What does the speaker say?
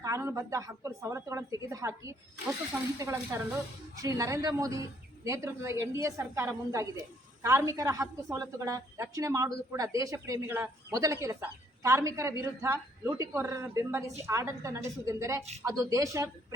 ಕಾನೂನುಬದ್ಧ ಹಕ್ಕು ಸವಲತ್ತುಗಳನ್ನು ತೆಗೆದುಹಾಕಿ ಹೊಸ ಸಂಹಿತೆಗಳನ್ನು ತರಲು ಶ್ರೀ ನರೇಂದ್ರ ಮೋದಿ ನೇತೃತ್ವದ ಎನ್ಡಿಎ ಸರ್ಕಾರ ಮುಂದಾಗಿದೆ. ಕಾರ್ಮಿಕರ ಹಕ್ಕು ಸವಲತ್ತುಗಳ ರಕ್ಷಣೆ ಮಾಡುವುದು ಕೂಡ ದೇಶ ಪ್ರೇಮಿಗಳ ಮೊದಲ ಕೆಲಸ. ಕಾರ್ಮಿಕರ ವಿರುದ್ಧ ಲೂಟಿಕೋರರನ್ನು ಬೆಂಬಲಿಸಿ ಆಡಳಿತ ನಡೆಸುವುದೆಂದರೆ ಅದು ದೇಶ.